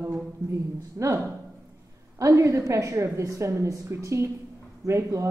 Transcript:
means no. Under the pressure of this feminist critique, rape law